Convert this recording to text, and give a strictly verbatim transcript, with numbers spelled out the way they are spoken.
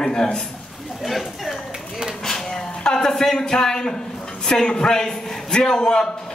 Foreigners. At the same time, same place, there were.